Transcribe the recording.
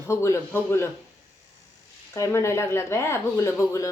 भोगुलं भोगुलं काय म्हणायला लागलात बाया, भोगुलं भोगुलं.